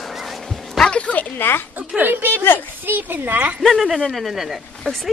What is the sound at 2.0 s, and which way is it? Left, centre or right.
A woman's voice, right.